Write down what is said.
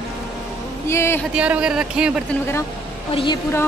ये हथियार वगैरह रखे हैं, बर्तन वगैरह, और ये पूरा।